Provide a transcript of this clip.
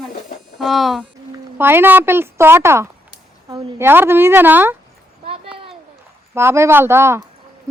Pineapples తోట ఎవరిది? మీదేనా? బాబాయ్ వాళ్ళదా?